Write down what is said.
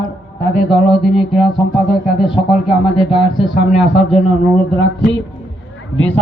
তাদের দলদিনের ক্রীড়া সম্পাদক, তাদের সকলকে আমাদের ডায়াসের সামনে আসার জন্য অনুরোধ রাখছি।